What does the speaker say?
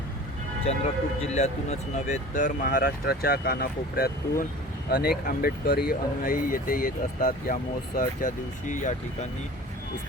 चंद्रपूर जिल्ह्यातूनच नव्हे तर महाराष्ट्राच्या कानाकोपऱ्यातून अनेक आंबेडकरी अनुयायी येथे येत असतात. या महोत्सवाच्या दिवशी या ठिकाणी.